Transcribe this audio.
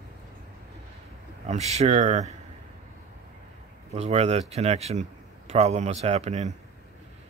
I'm sure was where the connection problem was happening.